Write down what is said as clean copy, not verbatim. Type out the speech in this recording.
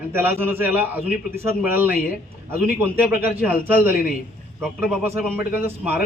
आणि त्याला याला अजूनही प्रतिसाद मिळाला नाही आहे. अजूनही कोणत्या प्रकारची हालचाल झाली नाही. डॉक्टर बाबासाहेब आंबेडकरांचं स्मारक.